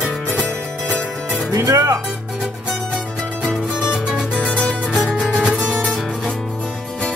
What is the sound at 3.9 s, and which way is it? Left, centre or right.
Music, centre.